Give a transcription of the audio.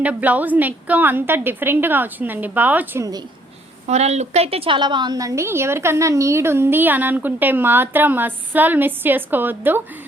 And blouse neck అంతా డిఫరెంట్గా వచ్చిందండి, బాగా వచ్చింది. ఓవరాల్ లుక్ అయితే చాలా బాగుందండి. ఎవరికన్నా నీడ్ ఉంది అని అనుకుంటే మాత్రం అస్సలు మిస్ చేసుకోవద్దు.